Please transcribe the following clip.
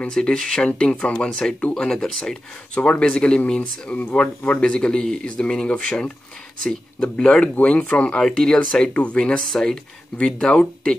Means it is shunting from one side to another side. So what basically means, what basically is the meaning of shunt? See, the blood going from arterial side to venous side without